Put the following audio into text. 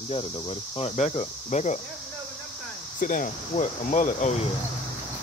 You got it though, buddy. All right, back up. Back up. Sit down. What? A mullet? Oh, yeah.